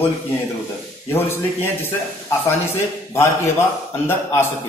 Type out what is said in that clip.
Whole किए हैं इधर उधर। ये होल इसलिए किए हैं जिससे आसानी से बाहर की हवा अंदर आ सके।